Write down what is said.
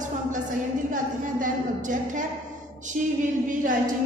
Form plus ING लगाते हैं, then object है। She will be writing.